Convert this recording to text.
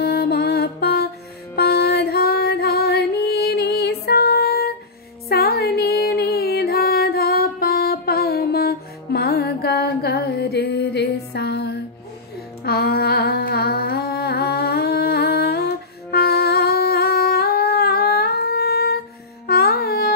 মা পা পা ধা ধা নি নি সা সা নি নি ধা ধা পা পা মা মা গা গা রে রে সা। আ আ।